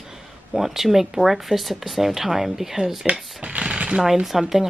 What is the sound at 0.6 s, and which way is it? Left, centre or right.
Speech, centre.